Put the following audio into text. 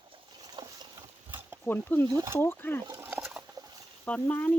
ฝนเพิ่งหยุดตกค่ะ ตอนมานี่